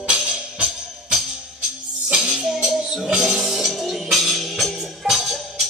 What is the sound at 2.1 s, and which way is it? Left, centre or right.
Music, centre.